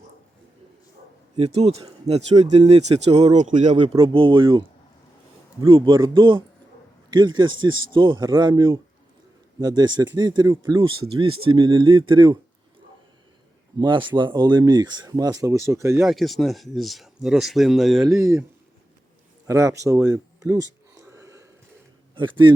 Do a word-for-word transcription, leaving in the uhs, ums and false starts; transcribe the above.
І тут, на цій дільниці цього року я випробовую Blue Bordeaux в кількості сто грамів на десять літрів плюс двісті мілілітрів масла Олемікс. Масло високоякісне із рослинної олії рапсової, плюс активні.